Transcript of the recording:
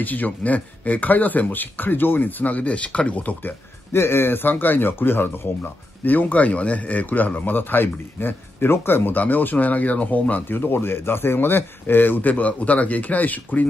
一巡ね、下位打線もしっかり上位につなげて、しっかり5得点。で、3回には栗原のホームラン。で、4回にはね、栗原のまたタイムリーね。で、6回もダメ押しの柳田のホームランっていうところで、打線はね、打たなきゃいけないクリーン。